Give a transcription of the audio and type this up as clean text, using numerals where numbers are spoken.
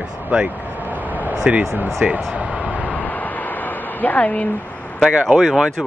Like cities in the States. Yeah, I mean, like I always wanted to.